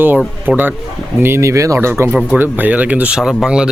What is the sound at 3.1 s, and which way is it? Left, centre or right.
Speech, centre.